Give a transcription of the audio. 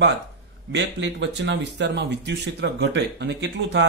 બાદ બે પ્લેટ વચ્ચેના વિસ્તારમાં વિદ્યુત ક્ષેત્ર ઘટે અને કેટલું થાય?